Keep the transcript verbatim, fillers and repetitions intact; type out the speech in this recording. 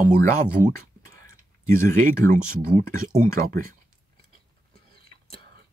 Formularwut, diese Regelungswut ist unglaublich.